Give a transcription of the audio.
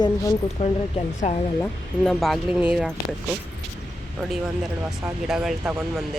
ಅಂದ್ಕೊಂಡು ಕೂತ್ಕೊಂಡ್ರೆ ಕೆಲಸ ಆಗಲ್ಲ. ಇನ್ನು ಬಾಗ್ಲಿಗೆ ನೀರು ಹಾಕಬೇಕು. ನೋಡಿ, ಒಂದೆರಡು ಹೊಸ ಗಿಡಗಳು ತಗೊಂಡು ಬಂದೆ.